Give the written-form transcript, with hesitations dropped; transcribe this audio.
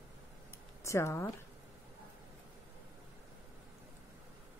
4।